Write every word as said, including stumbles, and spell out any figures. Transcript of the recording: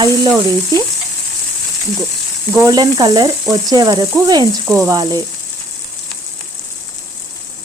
ఆయిల్లో వేసి golden colour వచ్చే వరకు వేయించుకోవాలి.